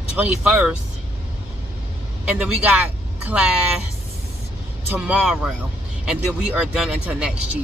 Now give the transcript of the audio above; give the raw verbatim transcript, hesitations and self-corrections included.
twenty-first. And then we got class tomorrow. And then we are done until next year.